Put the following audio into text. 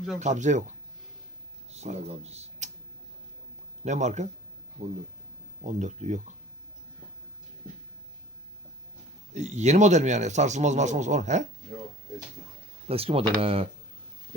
Kabze yok. Sıla kabzesi. Ne marka? 14. 14'lü yok. Yeni model mi yani? Sarsılmaz marsılmaz. He? Yok, eski. Eski model ha.